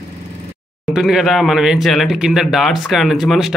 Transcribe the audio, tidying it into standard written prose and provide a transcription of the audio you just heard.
ఉంటుంది కదా. మనం ఏం చేయాలంటే కింద డాట్స్ కాడ నుంచి మనం